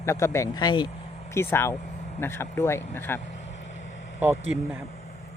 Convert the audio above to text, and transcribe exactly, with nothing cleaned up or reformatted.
แล้วก็แบ่งให้พี่สาวนะครับด้วยนะครับ พอกินนะครับ